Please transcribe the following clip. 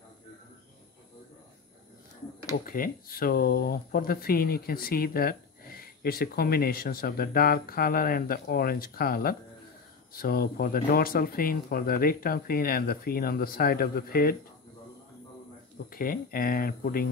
Okay, so for the fin you can see that it's a combination of the dark color and the orange color. So for the dorsal fin, for the rectum fin, and the fin on the side of the head. Okay, and putting